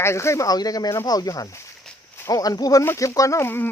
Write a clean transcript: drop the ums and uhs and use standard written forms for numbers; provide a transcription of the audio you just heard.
ายก็เคยมาเอาอยู่ได้กับแม่ลำเภาอยู่หั่น เอาอันผู้เพิ่นมาเก็บก่อนเนาะ